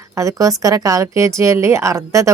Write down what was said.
ಅದಕ್ಕೋಸ್ಕರ 1/4 ಕೆಜಿಯಲ್ಲಿ ಅರ್ಧ.